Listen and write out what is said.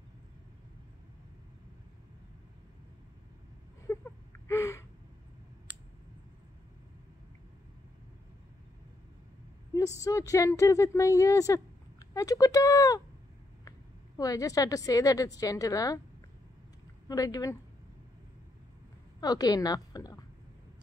You're so gentle with my ears. Achukuta! Oh, I just had to say that it's gentle, huh? Would I given? Okay, enough, enough.